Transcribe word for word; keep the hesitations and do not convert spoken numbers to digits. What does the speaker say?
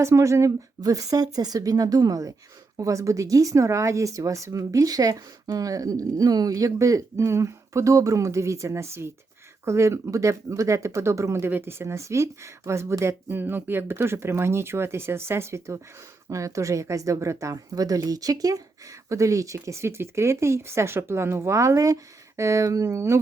Вас може не. Ви все це собі надумали. У вас буде дійсно радість, у вас більше, ну, якби по-доброму дивіться на світ. Коли буде, будете по-доброму дивитися на світ, у вас буде, ну, якби теж примагнічуватися всесвіту, теж якась доброта. Водолійчики, водолійчики, світ відкритий, все, що планували. Ну,